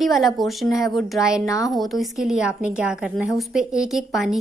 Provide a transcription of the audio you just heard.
वाला पोर्शन है वो ड्राई ना हो तो इसके लिए आपने क्या करना है, उस पर एक एक पानी।